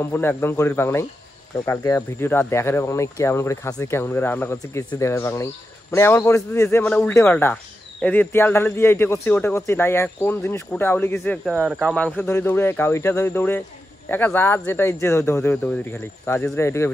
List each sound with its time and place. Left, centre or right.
0.0 s speech: centre